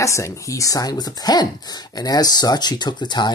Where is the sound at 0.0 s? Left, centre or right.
Left.